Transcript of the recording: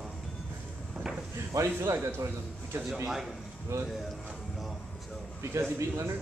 Why do you feel like that towards him? Because he beat I don't like him. Really? Yeah, I don't like him at all. So because he beat Leonard?